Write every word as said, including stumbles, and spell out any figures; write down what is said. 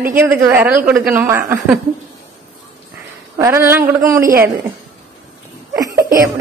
அடிக்கிறதுக்கு விரல் கொடுக்கணுமா? விரல்லாம் கொடுக்க முடியாது. எப்படி?